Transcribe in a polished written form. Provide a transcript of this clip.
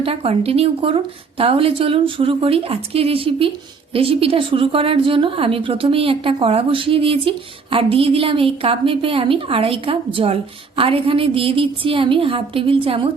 Continue করুন। তাহলে চলুন শুরু করি আজকের রেসিপিটা শুরু করার জন্য আমি প্রথমেই একটা কড়া বসিয়ে দিয়েছি আর দিয়ে দিলাম এই কাপ মেপে আমি 2.5 কাপ জল। আর এখানে দিয়ে দিচ্ছি আমি হাফ টেবিল চামচ।